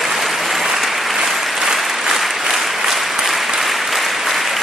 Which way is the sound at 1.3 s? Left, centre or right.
Centre.